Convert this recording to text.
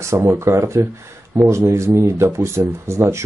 К самой карте. Можно изменить, допустим, значок.